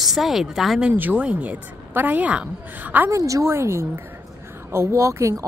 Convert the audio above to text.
Say that I'm enjoying it, but I am. I'm enjoying walking.